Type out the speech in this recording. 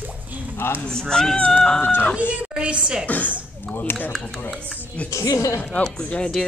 I'm the judge. 36. More than triple threats. Oh, we're gonna do.